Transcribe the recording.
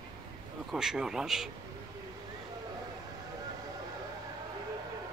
Koşuyorlar.